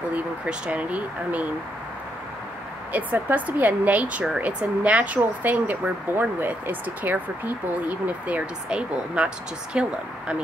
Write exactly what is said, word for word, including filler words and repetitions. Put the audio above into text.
Believe in Christianity. I mean, it's supposed to be a nature. It's a natural thing that we're born with, is to care for people even if they are disabled, not to just kill them. I mean,